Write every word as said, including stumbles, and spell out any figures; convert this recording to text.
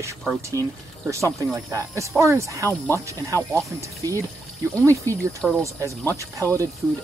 Protein or something like that. As far as how much and how often to feed, you only feed your turtles as much pelleted food.